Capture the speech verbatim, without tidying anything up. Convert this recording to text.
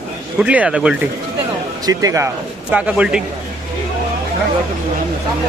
कुठली आहे दादा गोल्टी? चितेगाव. काका, गोल्टी?